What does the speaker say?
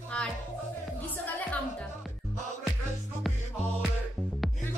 আর গ্রীষ্মকালে আমটা।